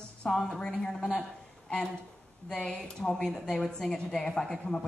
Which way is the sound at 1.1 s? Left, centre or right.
Centre.